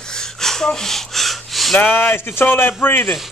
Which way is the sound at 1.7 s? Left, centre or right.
Left.